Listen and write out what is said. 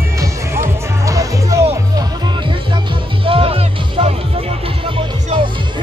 받아주시오. 여러분 퇴진합니다. 자, 윤석열 퇴진 한번 해주시오.